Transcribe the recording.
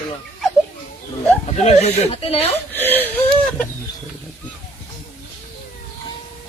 হাতে নাও।